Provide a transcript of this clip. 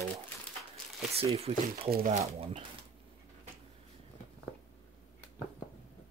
Let's see if we can pull that one.